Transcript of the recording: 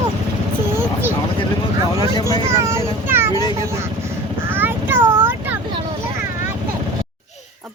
അവിടെ ചെല്ലുമ്പോൾ കമലാക്ഷി അമ്മയെ കാണിച്ചു തരാം വീഡിയോക്കകത്ത്. ആട്ടോ ഓട്ടം.